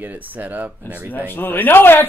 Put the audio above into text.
Get it set up and everything. Absolutely no.